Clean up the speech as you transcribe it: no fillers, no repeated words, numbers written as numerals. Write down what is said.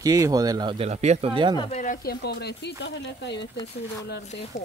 Aquí, hijo de la fiesta, ¿dónde anda? A ver a quién pobrecito se le cayó este su dólar de.